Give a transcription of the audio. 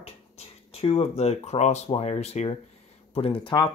Two of the cross wires here, putting the top